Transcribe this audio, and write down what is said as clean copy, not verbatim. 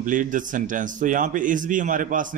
Complete the sentence. तो यहाँ पे इज भी हमारे पास।